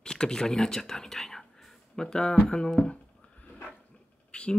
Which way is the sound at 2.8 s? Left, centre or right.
Left.